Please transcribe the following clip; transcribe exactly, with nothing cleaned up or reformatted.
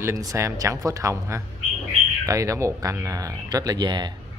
Linh sam trắng phớt hồng ha. Cây đó bộ cành rất là già.